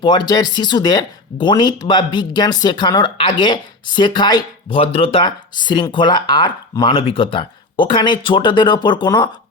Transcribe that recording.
পর্যায়ের শিশুদের গণিত বা বিজ্ঞান শেখানোর আগে শেখায় ভদ্রতা, শৃঙ্খলা আর মানবিকতা। ওখানে ছোটদের ওপর কোনো